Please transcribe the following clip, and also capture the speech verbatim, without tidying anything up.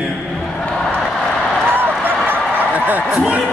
twenty.